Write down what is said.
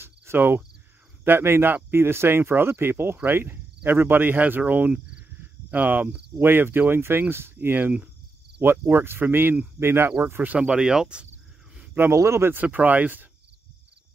So that may not be the same for other people, right? Everybody has their own way of doing things, and what works for me may not work for somebody else. But I'm a little bit surprised.